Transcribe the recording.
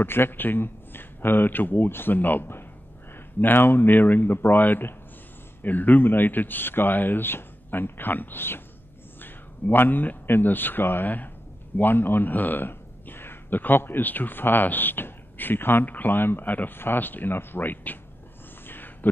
Projecting her towards the knob. Now nearing the bride, illuminated skies and cunts. One in the sky, one on her. The cock is too fast. She can't climb at a fast enough rate. The